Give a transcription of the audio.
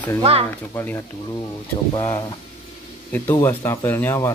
Hasilnya coba lihat dulu, coba. Itu wastafelnya.